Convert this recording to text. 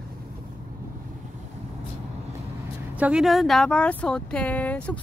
저기는 나바스 호텔.